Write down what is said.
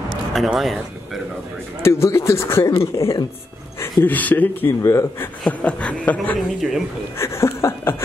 I know I am. Better not break. Dude, look at those clammy hands. You're shaking, bro. Nobody needs your input.